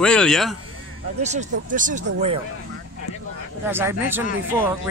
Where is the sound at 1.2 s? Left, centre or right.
Right.